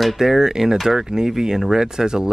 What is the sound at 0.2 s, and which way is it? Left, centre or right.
Speech, centre.